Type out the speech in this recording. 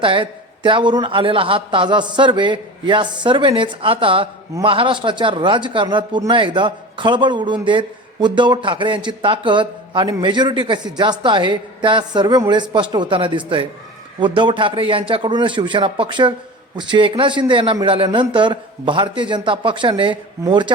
आहेत. त्यावरून आलेला हा ताजा सर्वे, या सर्वेनेच आता महाराष्ट्राच्या राजकारणात पुन्हा एकदा खळबळ उडवून देत उद्धव ठाकरे यांची ताकद आणि मेजॉरिटी कशी जास्त आहे त्या सर्वेमुळे स्पष्ट होताना दिसतंय. उद्धव ठाकरे यांच्याकडून शिवसेना पक्ष एकनाथ शिंदे यांना मिळाल्यानंतर भारतीय जनता पक्षाने मोर्चा.